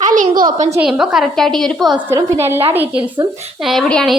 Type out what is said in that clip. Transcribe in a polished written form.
ആ link open ചെയ്യുമ്പോൾ കറക്റ്റായിട്ട് ഈ ഒരു പോസ്റ്ററും പിന്നെ എല്ലാ ഡീറ്റെയിൽസും എവിടെയാണ്.